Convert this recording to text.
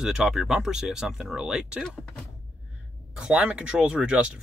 To the top of your bumper so you have something to relate to. Climate controls are adjusted.